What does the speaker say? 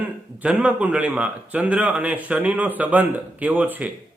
જન્મ કુંડળીમાં ચંદ્ર અને શનિનો સંબંધ કેવો છે?